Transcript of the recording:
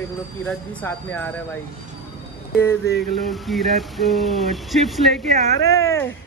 देख लो कीरत भी साथ में आ रहा है भाई। ये देख लो कीरत को चिप्स लेके आ रहे।